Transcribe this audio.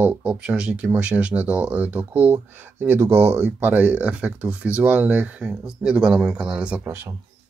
Obciążniki mosiężne do kół. Niedługo parę efektów wizualnych. Niedługo na moim kanale zapraszam.